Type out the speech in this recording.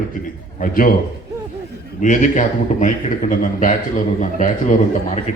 ಹೇಳ್ತೀನಿ, ಅಜ್ಜೋ, ವೇದಿಕೆ ಹಾಕ್ಬಿಟ್ಟು ಮೈಕ್ ಹಿಡ್ಕೊಂಡು ನಾನು ಬ್ಯಾಚುಲರು, ನಾನು ಬ್ಯಾಚುಲರ್ ಅಂತ ಮಾರ್ಕೆಟ್.